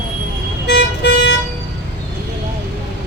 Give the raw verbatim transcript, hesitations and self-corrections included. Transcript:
(no speech)